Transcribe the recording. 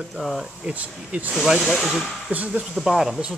It's the right way. Is it, this was the bottom. This was.